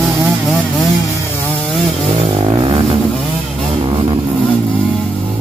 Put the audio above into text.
(no speech)